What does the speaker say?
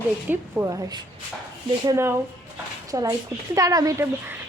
একটি প্রয়াস। দেখে নাও। চল স্কুটি দাঁড়া, আমি এটা।